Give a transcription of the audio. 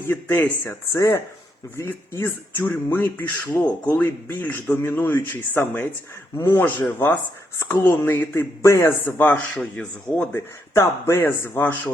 Боїтеся, це із тюрми пішло, коли більш домінуючий самець може вас склонити без вашої згоди та без вашого.